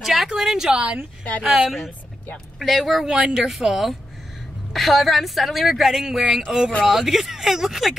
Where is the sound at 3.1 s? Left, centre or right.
Centre.